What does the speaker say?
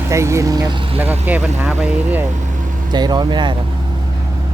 ใจเย็นครับ แล้วก็แก้ปัญหาไปเรื่อย ใจร้อนไม่ได้หรอก